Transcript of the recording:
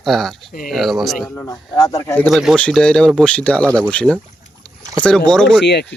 আর মাছ নেই। এই তো ভাই বড়শিটা, এটা আবার বড়শিটা আলাদা বড়শি না? আচ্ছা, এটা বড়।